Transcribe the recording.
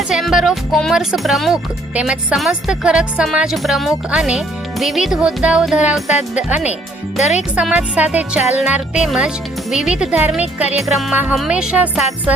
Chamber of commerce પ્રમુખ તેમજ સમસ્ત ખરક સમાજ પ્રમુખ અને વિવિધ હોદ્દાઓ ધરાવતા અને દરેક સમાજ સાથે ચાલનાર તેમજ વિવિધ ધાર્મિક કાર્યક્રમમાં હંમેશા સાથ.